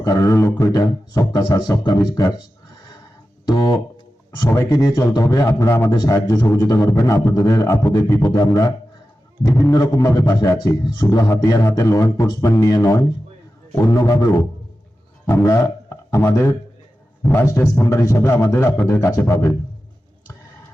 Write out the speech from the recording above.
সরকারেরও লক্ষ্য এটা, সবকা সাথ সবকা বিকাশ। তো সবাইকে নিয়ে চলতে হবে। আপনারা আমাদের সাহায্য সহযোগিতা করবেন। আপনাদের আপদে বিপদে আমরা বিভিন্ন রকম ভাবে পাশে আছি। শুধু হাতিয়ার হাতে ল এনফোর্সমেন্ট নিয়ে নয়, অন্যভাবেও আমরা আমাদের ফার্স্ট রেসপন্ডার হিসাবে আমাদের আপনাদের কাছে পাবেন।